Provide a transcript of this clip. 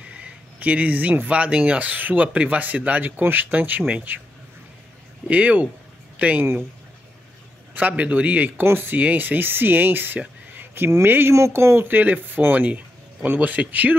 Que eles invadem a sua privacidade constantemente. Eu tenho sabedoria e consciência e ciência que mesmo com o telefone, quando você tira